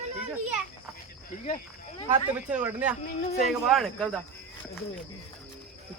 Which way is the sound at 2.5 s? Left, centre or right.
Centre.